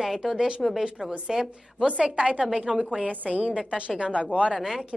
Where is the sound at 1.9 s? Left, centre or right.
Right.